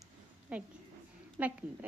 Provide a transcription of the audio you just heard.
Bak. Bakın.